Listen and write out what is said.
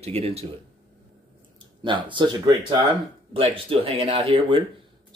To get into it. Now, such a great time. Glad you're still hanging out here with.